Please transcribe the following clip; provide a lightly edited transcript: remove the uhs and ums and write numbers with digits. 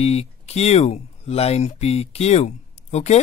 PQ, line PQ. Okay.